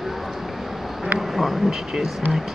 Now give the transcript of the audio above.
Orange juice in a